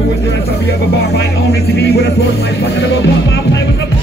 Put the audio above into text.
With the rest of you ever bar fight on TV with a sword, my fucking of a block, my play with the.